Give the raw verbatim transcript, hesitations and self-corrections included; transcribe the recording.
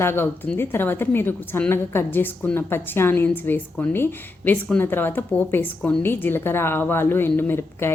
లాగా అవుతుంది. తర్వాత మీరు సన్నగా కట్ చేసుకున్న పచ్చి ఆనియన్స్ వేసుకోండి. వేసుకున్న తర్వాత పోపు వేసుకోండి. జీలకర్ర, ఆవాలు, ఎండుమిరపకాయ.